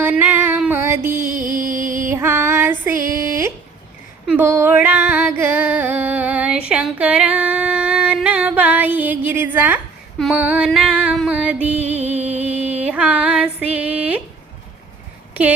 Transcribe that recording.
मनामधी हासे. भोळा ग शंकरन बाई गिरिजा मनामधी हासे.